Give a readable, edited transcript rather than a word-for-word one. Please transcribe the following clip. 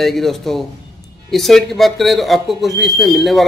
जाएगी। दोस्तों इस साइड की बात करें तो आपको कुछ भी इसमें मिलने वाला।